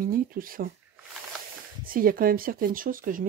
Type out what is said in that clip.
Tout ça. Si, il y a quand même certaines choses que je